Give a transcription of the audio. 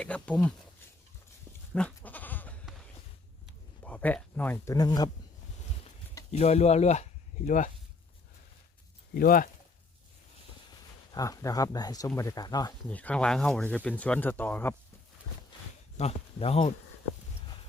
ครับผม เนาะ พอแพะหน่อยตัวหนึ่งครับ อีรัวรัวรัวอีรัว อีรัว อ่ะเดี๋ยวครับเดี๋ยวให้ชมบรรยากาศเนาะนี่ข้างหลังเฮานี่ก็เป็นสวนสตอครับ เนาะเดี๋ยวเฮา